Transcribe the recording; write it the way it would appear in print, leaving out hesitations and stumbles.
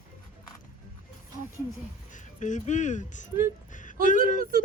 Sakince. Evet. Hazır mısın?